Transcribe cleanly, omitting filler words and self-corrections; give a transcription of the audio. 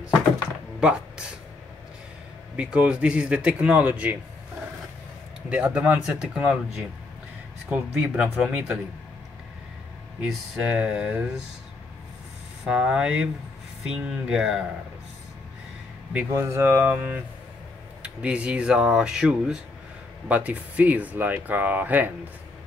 But because this is the technology, the advanced technology, it's called Vibram from Italy. It says 5 fingers because this is a shoes, but it feels like a hand.